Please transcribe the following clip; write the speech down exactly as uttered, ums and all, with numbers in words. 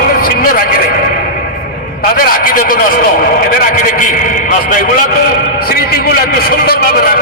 চিহ্ন রাখে নাই। তাদের আকিদে তো নষ্ট, এদের আকিদে কি নষ্ট? এগুলা তো স্মৃতিগুলো একটু সুন্দরভাবে।